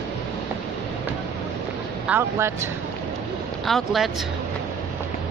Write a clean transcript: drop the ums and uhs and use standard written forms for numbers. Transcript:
Outlet. Outlet.